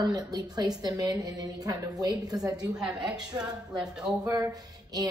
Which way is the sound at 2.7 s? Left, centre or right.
Centre.